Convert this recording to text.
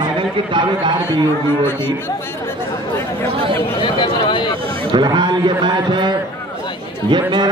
Final की दावेदार भी होगी वो टीम। फिलहाल ये मैच है, ये मेरा।